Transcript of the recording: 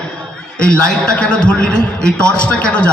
এই লাইটটা কেন ধরলি রে, এই টর্চটা কেন?